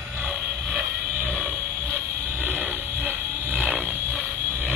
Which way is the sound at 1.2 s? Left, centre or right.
Right.